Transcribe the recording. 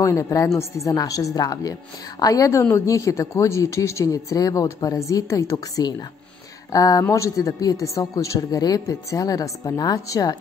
Brojne prednosti za naše zdravlje, a jedan od njih je takođe i čišćenje creva od parazita i toksina. Možete da pijete sok od šargarepe, celera, spanaća.